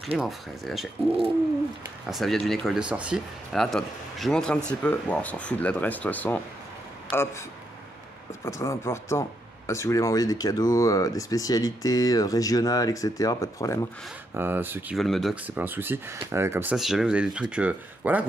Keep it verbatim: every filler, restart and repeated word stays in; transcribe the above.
Clément Fraise. Et là, je fais ouh. Alors ça vient d'une école de sorciers. Alors attendez, je vous montre un petit peu. Bon, on s'en fout de l'adresse de toute façon. Hop, c'est pas très important. Ah, si vous voulez m'envoyer des cadeaux, euh, des spécialités euh, régionales, et cetera, pas de problème. Euh, ceux qui veulent me dox, c'est pas un souci. Euh, comme ça, si jamais vous avez des trucs, euh, voilà.